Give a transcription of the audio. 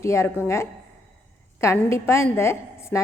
இருக்குங்க. கண்டிப்பாக இந்த ஸ்நாக்ஸ்.